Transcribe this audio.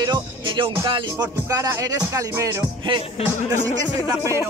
Que yo un cali, por tu cara eres calimero. Yo sí que soy rapero.